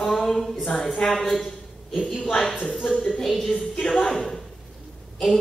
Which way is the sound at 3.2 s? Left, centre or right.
Centre.